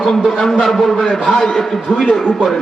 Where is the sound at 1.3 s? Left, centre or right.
Centre.